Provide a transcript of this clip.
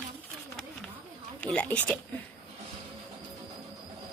ಇಲ್ಲ, ಇಷ್ಟೇ.